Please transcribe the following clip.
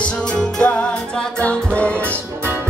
Tata nkwesunga.